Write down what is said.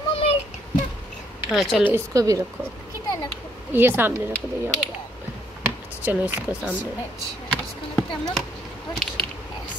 हाँ चलो इसको भी रखो, ये सामने रख दो यहाँ पे। अच्छा चलो इसको सामने। इसको लगता है हम लोग।